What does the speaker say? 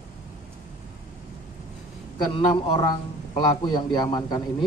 Keenam orang pelaku yang diamankan ini.